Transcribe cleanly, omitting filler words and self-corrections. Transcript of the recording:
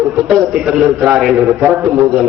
ஒரு புத்தகத்தை தந்திருக்கிறார் என்று புரட்டும் போது அந்த